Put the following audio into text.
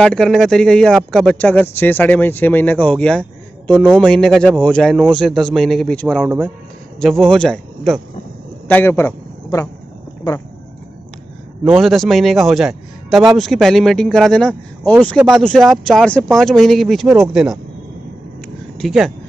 Start करने का तरीका ये है, आपका बच्चा अगर 6-6.5 महीने का हो गया है तो 9 महीने का जब हो जाए, 9 से 10 महीने के बीच में राउंड में जब वो हो जाए, टाइगर ऊपर आओ, ऊपर आओ, ऊपर आओ, 9 से 10 महीने का हो जाए तब आप उसकी पहली मीटिंग करा देना और उसके बाद उसे आप 4 से 5 महीने के बीच में रोक देना, ठीक है।